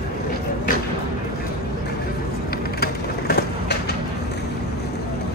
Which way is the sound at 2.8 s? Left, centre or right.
Left.